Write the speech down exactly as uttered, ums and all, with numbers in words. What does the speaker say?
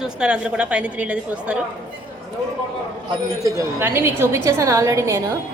చూస్తారు అందరూ కూడా, పైనుంచి నీళ్ళు అది పోస్తారు. ఇవన్నీ మీకు చూపించేసాను ఆల్రెడీ నేను.